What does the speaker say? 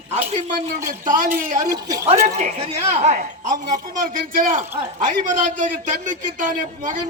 அபிமன்யுடைய தாலியை அறுத்து, சரியா? அவங்க அப்பமா தெரிச்சா ஐவராஜாக தன்னுக்கு தானே மகன்.